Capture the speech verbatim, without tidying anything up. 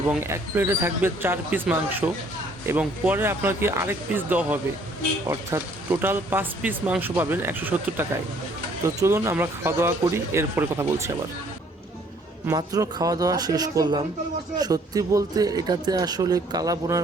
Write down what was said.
এবং এক প্লেটে থাকবে চার পিস মাংস এবং পরে আপনাকে আরেক পিস দেওয়া হবে, অর্থাৎ টোটাল পাঁচ পিস মাংস পাবেন একশো সত্তর টাকায়। তো চলুন আমরা খাওয়া দাওয়া করি, এরপরে কথা বলছি আবার। মাত্র খাওয়া দাওয়া শেষ করলাম। সত্যি বলতে এটাতে আসলে কালাভুনার।